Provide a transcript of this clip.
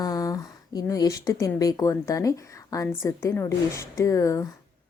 ಇನ್ನು ಎಷ್ಟು ತಿನ್ನಬೇಕು ಅಂತಾನೆ ಅನಿಸುತ್ತೆ. ನೋಡಿ ಎಷ್ಟು.